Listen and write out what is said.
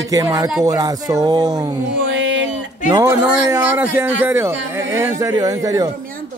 Qué mal corazón. No, no, ahora sí, en serio. Es en serio, es en serio.